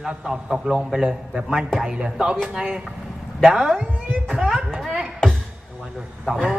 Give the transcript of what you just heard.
เราตอบตกลงไปเลย แบบมั่นใจเลย ตอบยังไง ได้ครับ รางวัลหน่อย ตอบ